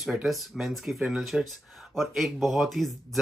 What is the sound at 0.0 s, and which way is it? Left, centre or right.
Speech, centre.